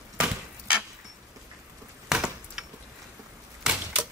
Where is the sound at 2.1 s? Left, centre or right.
Centre.